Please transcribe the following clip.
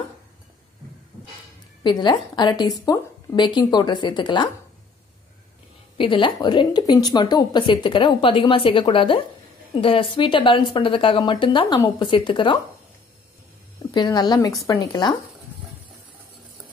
இதில் அரை teaspoon baking powder சேர்த்துக்கலாம். இதில் ஒரு 2 பிஞ்ச் மட்டும் உப்பை சேர்த்துக்கிறேன். உப்பு அதிகமாக சேர்க்கக்கூடாது. இந்த ஸ்வீட்டை பேலன்ஸ் பண்ணுறதுக்காக மட்டும்தான் நம்ம உப்பு சேர்த்துக்கிறோம். இப்போ இதை நல்லா மிக்ஸ் பண்ணிக்கலாம்.